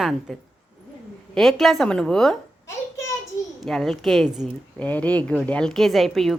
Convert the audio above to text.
అంతే. ఏ క్లాస్ అమ్మ నువ్వు? LKG. Very good. LKG అయిపోయి.